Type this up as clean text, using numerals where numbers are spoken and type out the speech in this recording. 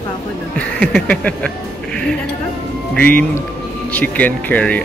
Pa ako, no? Green ano to? Green chicken curry.